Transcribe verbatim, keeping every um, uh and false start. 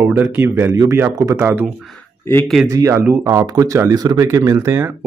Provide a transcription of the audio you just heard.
Powder की value भी आपको बता दूं, एक के जी आलू आपको चालीस रुपए के मिलते हैं।